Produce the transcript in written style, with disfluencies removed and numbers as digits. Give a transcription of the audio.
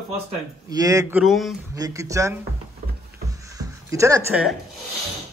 First time. ये एक room, ये किचन. किचन अच्छा है.